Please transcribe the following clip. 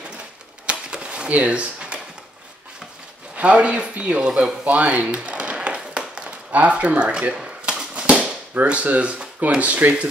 Is, how do you feel about buying aftermarket versus going straight to